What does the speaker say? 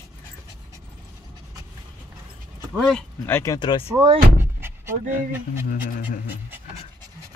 Oi. Aí quem eu trouxe. Oi. Oi, baby.